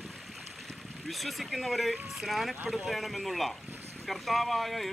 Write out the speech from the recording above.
വിശ്വസിക്കുന്നവരെ സ്നാനപ്പെടുത്തണമെന്നുള്ള കർത്താവായ.